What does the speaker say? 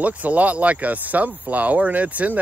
Looks a lot like a sunflower, and it's in